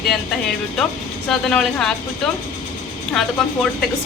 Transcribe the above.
ಅಂತ ಹೇಳ್ಬಿಟ್ಟು. ಸೊ ಅದನ್ನ ಅವಳಿಗೆ ಹಾಕ್ಬಿಟ್ಟು ಅದಕ್ಕೊಂದು ಫೋಟೋ.